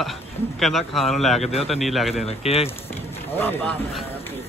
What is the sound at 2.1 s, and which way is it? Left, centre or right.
Speech, centre.